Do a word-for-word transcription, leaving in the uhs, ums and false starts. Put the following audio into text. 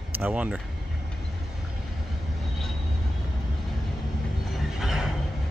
I wonder.